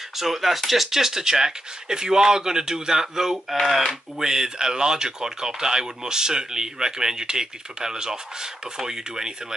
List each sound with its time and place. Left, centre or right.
0.2 s speech: centre
0.8 s speech: centre
4.2 s speech: right